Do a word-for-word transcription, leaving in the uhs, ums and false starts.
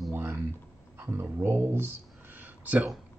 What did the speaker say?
One on the rolls. So.